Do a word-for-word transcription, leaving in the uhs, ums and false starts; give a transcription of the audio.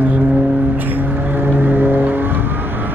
(no speech)